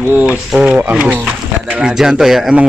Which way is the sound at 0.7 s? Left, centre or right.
Right.